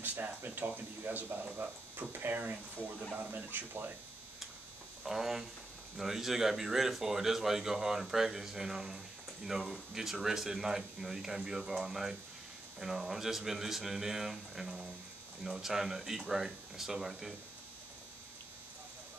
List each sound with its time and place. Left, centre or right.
0.0 s speech: right
5.0 s speech: centre